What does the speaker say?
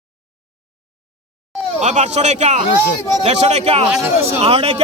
1200 টাকা, 150 টাকা, 250 টাকা।